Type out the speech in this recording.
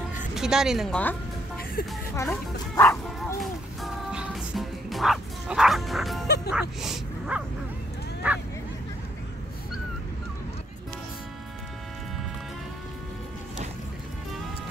기다리는 거야? 바로?